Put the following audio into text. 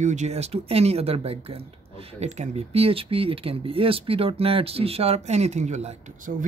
Vue.js to any other backend. Okay. It can be PHP, it can be AspNet, C Sharp, anything you like to. So